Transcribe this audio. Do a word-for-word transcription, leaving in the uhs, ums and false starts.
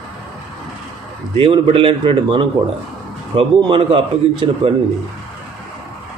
దేవుని బిడ్డలైనటువంటి మనం కూడా ప్రభు మనకు అప్పగించిన పనిని.